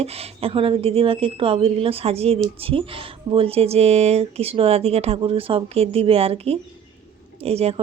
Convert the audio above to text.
এখন আমি দিদিমাকে একটু আবিরগুলো সাজিয়ে দিচ্ছি। বলছে যে কৃষ্ণ রাধিকা ঠাকুর সবকে দিবে আর কি। এই যে এখন।